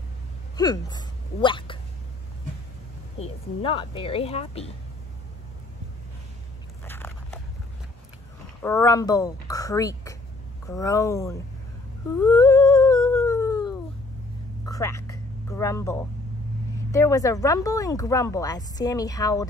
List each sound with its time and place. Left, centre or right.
0.6 s speech: centre
3.2 s speech: centre
6.8 s biting: centre
8.6 s speech: centre
12.2 s humming: centre
14.7 s a sound: centre
16.9 s speech: centre